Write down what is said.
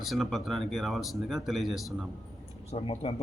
పరిశీలన పత్రానికి రావాల్సిందిగా తెలియజేస్తున్నాము. సార్, మొత్తం ఎంత?